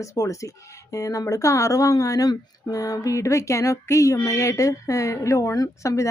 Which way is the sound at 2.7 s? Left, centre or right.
Left.